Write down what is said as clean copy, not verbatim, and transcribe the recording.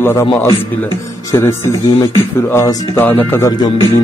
Ama az bile. Şerefsizliğime küfür az. Daha ne kadar gömmeliyim.